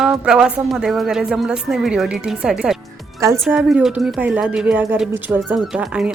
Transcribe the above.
प्रवासामध्ये वगैरे जमलंच नाही व्हिडिओ एडिटिंगसाठी. कालचा व्हिडिओ तुम्ही पाहिला, दिवेआगार बीचवरचा होता आणि.